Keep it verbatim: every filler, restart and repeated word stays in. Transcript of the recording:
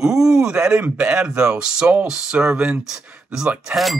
Ooh, that ain't bad though. Soul Servant. This is like ten.